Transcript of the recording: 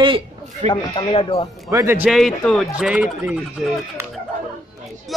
Kami na doa. We're the J2, J3, J4.